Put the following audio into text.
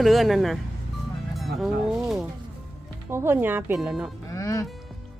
หรืออันนั้นน่ะ โอ้ โอ้เพิ่นยาเป็นแล้วเนาะ อืม